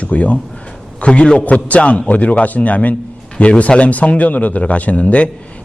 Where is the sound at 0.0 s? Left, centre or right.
Left.